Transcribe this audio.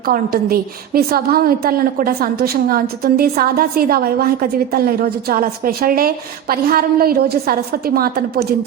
ఉంటుంది. మీ స్వభావం ఇతరులను కూడా సంతోషంగా ఉంచుతుంది. సాదాసీదా వైవాహిక జీవితంలో ఈరోజు చాలా స్పెషల్ డే. పరిహారంలో ఈరోజు సరస్వతి మాతను పూజించాలి.